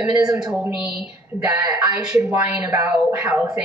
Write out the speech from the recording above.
Feminism told me that I should whine about how